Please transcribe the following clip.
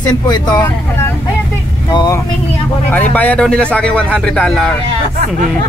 Po ito. Ayan, Oo. Humihingi ako kay Ano bayad daw nila sa akin $100.